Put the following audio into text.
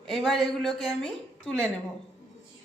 এবার এগুলোকে আমি তুলে নেব।